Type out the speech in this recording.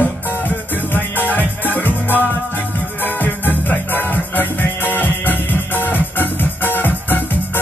गोदोलायनाय रुवाथिफोरजों रायखांलायनाय।